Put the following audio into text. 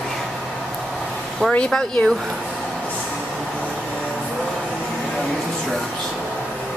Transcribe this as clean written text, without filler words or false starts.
Worry about you. Yeah, straps.